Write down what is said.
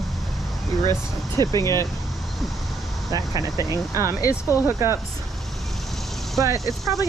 You risk tipping it, that kind of thing. Is full hookups, but it's probably